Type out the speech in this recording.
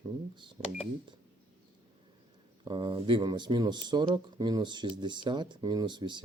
Mix, Edit. Дивимось, мінус 40, мінус 60, мінус 80.